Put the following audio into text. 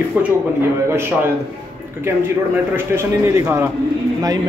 इफको चौक बन गया होगा शायद, क्योंकि MG road metro station ही नहीं दिखा रहा, ना ही।